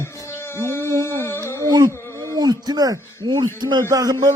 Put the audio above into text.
Üstüme takım.